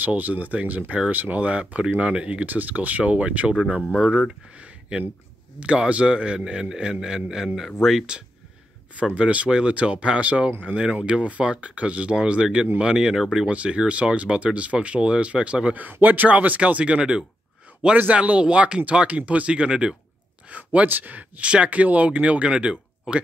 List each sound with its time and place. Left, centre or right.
0.0 s speech: right
4.6 s a sound: right
5.6 s a man's voice: right; by 8.2 s centre
9.1 s a man's voice: right; by 13.5 s centre
13.5 s speech: right
15.7 s speech: right; by 20.0 s centre
20.4 s speech: right